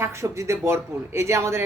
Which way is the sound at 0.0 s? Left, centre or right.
Right.